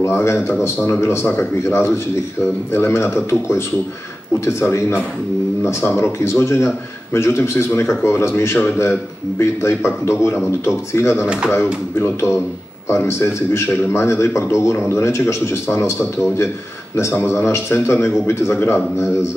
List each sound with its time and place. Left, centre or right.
0.0 s a man's voice: left
17.3 s a man's voice: left